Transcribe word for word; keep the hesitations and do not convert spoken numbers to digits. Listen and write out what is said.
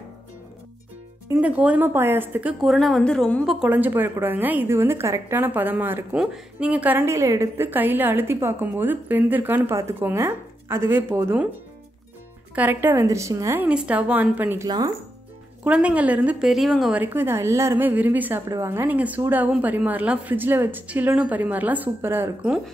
இந்த கோதுமை பாயாசத்துக்கு குருணை வந்து ரொம்ப குழஞ்சி போயிடக்கூடாதுங்க. இது வந்து கரெக்டான பதமாக இருக்கும். நீங்கள் கரண்டியில் எடுத்து கையில் அழுத்தி பார்க்கும்போது வெந்திருக்கான்னு பார்த்துக்கோங்க, அதுவே போதும். கரெக்டாக வெந்துருச்சுங்க. இனி ஸ்டவ் ஆன் பண்ணிக்கலாம். குழந்தைங்கள்லேருந்து பெரியவங்க வரைக்கும் இதை எல்லாருமே விரும்பி சாப்பிடுவாங்க. நீங்கள் சூடாகவும் பரிமாறலாம், ஃப்ரிட்ஜில் வச்சு சில்லுன்னு பரிமாறலாம், சூப்பராக இருக்கும்.